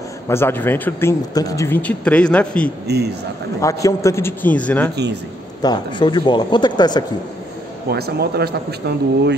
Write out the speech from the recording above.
Mas a Adventure tem um tanque de 23, né, Fi? Exatamente. Aqui é um tanque de 15, né? De 15. Tá, show de bola. Quanto é que tá essa aqui? Bom, essa moto ela está custando hoje